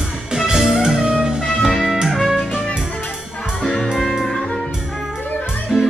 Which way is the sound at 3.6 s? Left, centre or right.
Left.